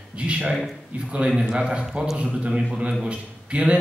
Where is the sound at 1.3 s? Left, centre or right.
Centre.